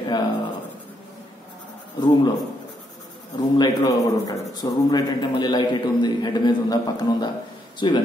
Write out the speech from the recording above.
Room లైట్లో ఒకడు ఉంటాడు. So room light అంటే మళ్ళీ లైట్ ఎటు ఉంది, హెడ్ మీద ఉందా, పక్కన ఉందా, సో ఇవన్నీ.